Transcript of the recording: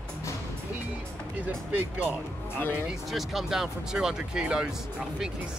He is a big guy. I mean, he's just come down from 200 kilos. I think he's